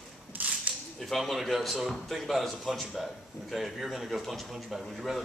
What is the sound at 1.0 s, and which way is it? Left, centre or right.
Speech, centre.